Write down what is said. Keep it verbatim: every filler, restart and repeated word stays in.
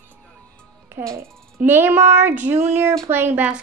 Okay. Neymar Junior playing basketball.